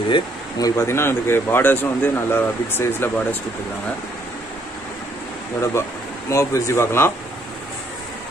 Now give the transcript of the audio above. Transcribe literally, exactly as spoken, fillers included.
இது உங்களுக்கு பார்த்தீங்கன்னா இதுக்கு பார்டர்ஸும் வந்து நல்லா பிக் சைஸில் பார்டர்ஸ் கொடுத்துருக்காங்க. இதோட மோ பிரித்து பார்க்கலாம்.